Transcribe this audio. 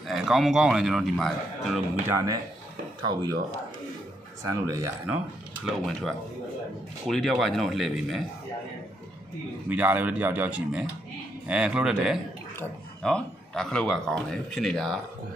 အဲကောင်းမကောင်းအောင်လည်းကျွန်တော်ဒီမှာကျွန်တော်မီတာနဲ့ထောက်ပြီးတော့စမ်းလို့လည်းရတယ်နော်။ခလုတ်ဝင်ထွက်ကိုလေးတယောက်ကကျွန်တော်လှည့်ပေးမယ်။မီတာလည်းတယောက်တယောက်ကြည့်မယ်။အဲခလုတ်တက်တယ်နော်။ဒါခလုတ်ကကောင်းတယ်ဖြစ်နေတာ။